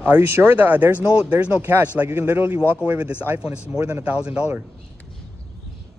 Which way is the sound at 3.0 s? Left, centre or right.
Right.